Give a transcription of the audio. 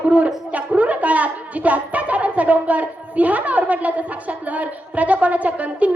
क्रूर, त्या क्रूर काळात जिथे अत्याचारांचा डोंगर, सिंहानावर म्हटलं तर साक्षात लहर, प्रजा कोणाच्या गमती.